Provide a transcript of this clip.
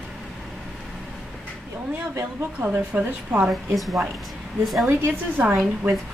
The only available color for this product is white. This LED is designed with